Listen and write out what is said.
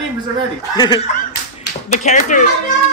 Already. The character.